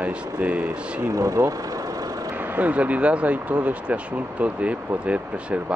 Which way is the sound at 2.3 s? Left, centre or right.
Right.